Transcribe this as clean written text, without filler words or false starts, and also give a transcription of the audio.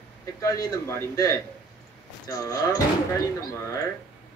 헷갈리는 말인데, 자, 헷갈리는 말.